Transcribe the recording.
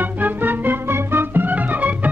(no speech)